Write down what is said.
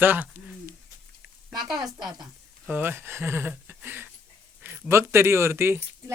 माका हसता आता. होय, बघ तरी वरती.